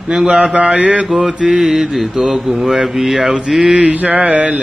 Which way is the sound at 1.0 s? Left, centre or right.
Centre.